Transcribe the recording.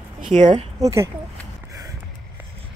Here? Okay.